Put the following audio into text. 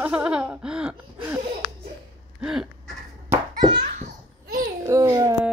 우와.